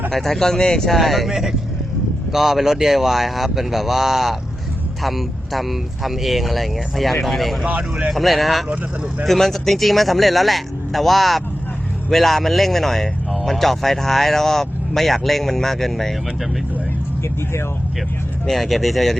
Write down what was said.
ไฟท้ายก้อนเมฆใช่ ก็เป็นรถ DIY ครับ เป็นแบบว่าทำเองอะไรอย่างเงี้ย พยายามทำเอง รอดูเลย สำเร็จนะฮะ รถจะสนุกแน่ คือมันจริง ๆ มันสำเร็จแล้วแหละ แต่ว่าเวลามันเร่งไปหน่อย มันเจาะไฟท้ายแล้วก็ไม่อยากเร่งมันมากเกินไป เดี๋ยวมันจะไม่สวย เก็บ detail เก็บ เนี่ยเก็บ detail อย่างที่